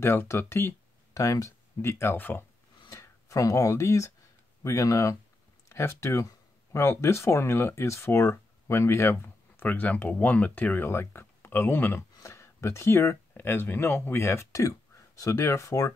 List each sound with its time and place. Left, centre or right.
0.0 s speech: left
1.1 s speech: left
2.9 s speech: left
9.1 s speech: left
12.2 s speech: left